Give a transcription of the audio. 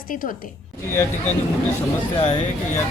उपस्थित होते. या ठिकाणी मोठी समस्या आहे की या.